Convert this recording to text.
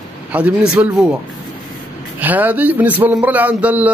هذه بالنسبة للبوه. هذه بالنسبة للمرأة اللي عندها.